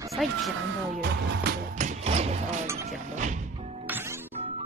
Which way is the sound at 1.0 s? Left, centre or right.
Right.